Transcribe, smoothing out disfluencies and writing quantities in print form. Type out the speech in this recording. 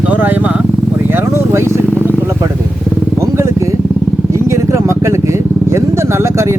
தோராயமாக ஒரு 200 வயசு இருக்குன்னு சொல்லப்படுது. உங்களுக்கு இங்கே இருக்கிற மக்களுக்கு எந்த நல்ல காரியம்